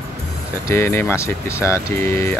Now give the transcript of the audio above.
Jadi ini masih bisa di.